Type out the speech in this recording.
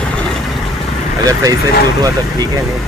अगर सही से शूट हुआ तो ठीक है, नहीं।